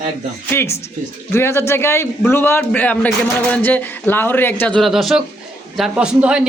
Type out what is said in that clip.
একদম। ফিক্সড। 2000 টাকায় ব্লুবার, আপনাকে মনে করেন যে লাহোরের একটা জোড়া। দর্শক, যার পছন্দ হয়।